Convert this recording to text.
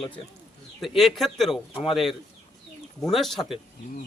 তো এক্ষেত্রেও আমাদের বোনের সাথে।